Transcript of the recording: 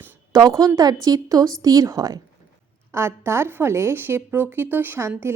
তখন তার চিত্ত স্থির হয়, আর তার ফলে সে প্রকৃত শান্তি।